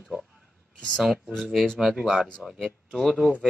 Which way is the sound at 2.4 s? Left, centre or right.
Right.